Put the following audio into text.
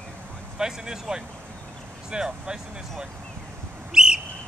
Facing this way. Sarah, facing this way.